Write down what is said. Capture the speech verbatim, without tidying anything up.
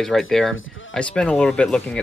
Right there. I spent a little bit looking at